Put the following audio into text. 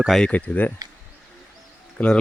ಕಾಯಿ ಕಚ್ಚಿದೆ. ಕೆಲವರೆಲ್ಲ.